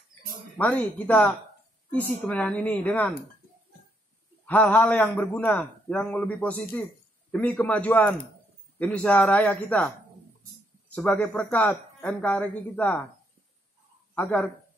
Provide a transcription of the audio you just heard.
Mari kita isi kemerdekaan ini dengan hal-hal yang berguna, yang lebih positif demi kemajuan Indonesia Raya kita sebagai perekat NKRI kita agar.